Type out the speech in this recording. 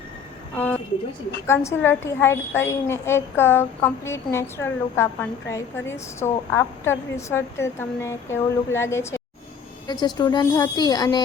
કન્સીલરથી hide કરીને એક complete natural look આપવાની ટ્રાય કરીશ. સો આફ્ટર રિઝલ્ટ તમને કેવો લુક લાગે છે? જે સ્ટુડન્ટ હતી અને.